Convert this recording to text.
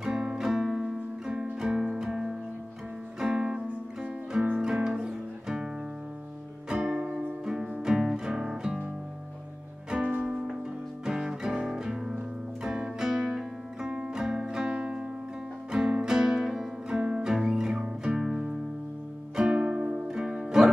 What